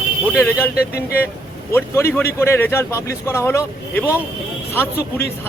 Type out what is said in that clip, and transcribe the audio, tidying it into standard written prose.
ভোটের রেজাল্টের দিনকে ওর তড়িঘড়ি করে রেজাল্ট পাবলিশ করা হলো এবং 720।